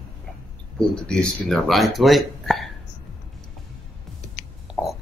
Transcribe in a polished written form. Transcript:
Put this in the right way.